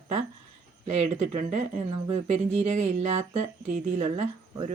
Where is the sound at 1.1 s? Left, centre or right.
Right.